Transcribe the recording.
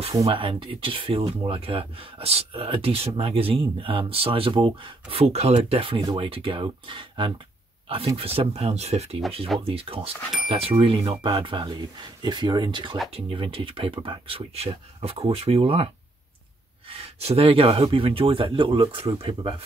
Format, and it just feels more like a decent magazine. Sizable, full colour, definitely the way to go. And I think for £7.50, which is what these cost, that's really not bad value if you're into collecting your vintage paperbacks, which of course we all are. So there you go. I hope you've enjoyed that little look through Paperback.